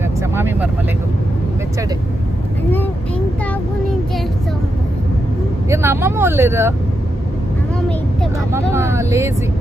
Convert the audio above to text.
ಮಾಮಿ ಮರ್ಮಲೆಗು ಬೆಚ್ಚಡೆ. ಇರ್ನ ಅಮ್ಮಮ್ಮ ಒಲ್ಲೇರ? ಅಮ್ಮಮ್ಮ ಲೇಜಿ.